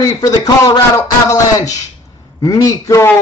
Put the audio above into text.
For the Colorado Avalanche, Mikko